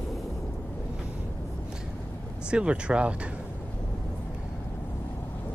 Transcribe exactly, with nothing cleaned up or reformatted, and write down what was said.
Silver trout.